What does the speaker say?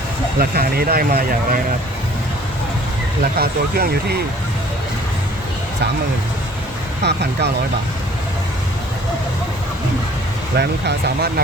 ราคานี้ได้มาอย่างไรนะครับ ราคาตัวเครื่องอยู่ที่ 35,900 บาท และลูกค้าสามารถน